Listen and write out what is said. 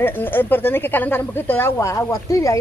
Pero tenés que calentar un poquito de agua, agua tibia.